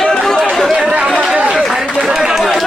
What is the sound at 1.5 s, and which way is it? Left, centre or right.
Chatter, centre.